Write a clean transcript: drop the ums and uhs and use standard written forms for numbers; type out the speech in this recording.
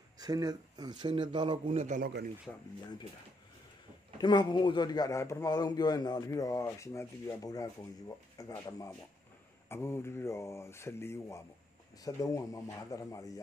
10နှစ် 10နှစ်သားလောက် 9နှစ်သားလောက်ကနေစပြီးရဟန်းဖြစ်တာ။ဒီမှာဘုံဦးစောတိကဒါပထမဆုံးပြောရင်တော့တပည့်တော်ရှင်မတိကဗုဒ္ဓဂုံကြီးပေါ့အကဓမ္မပေါ့။အခုတပည့်တော်14ဝါပေါ့13ဝါမှာမဟာတဓမ္မလေးရ။